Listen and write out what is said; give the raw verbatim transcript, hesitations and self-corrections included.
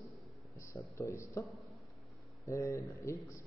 E sad to isto. E na x.